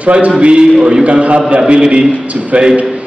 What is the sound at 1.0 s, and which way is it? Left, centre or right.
A man's voice, right.